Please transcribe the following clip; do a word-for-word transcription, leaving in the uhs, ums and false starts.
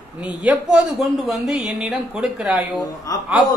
நீ எப்போது கொண்டு வந்து என்னிடம் கொடுக்கிறாயோ அப்போது.